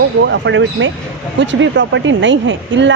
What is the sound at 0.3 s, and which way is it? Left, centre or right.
Speech, right.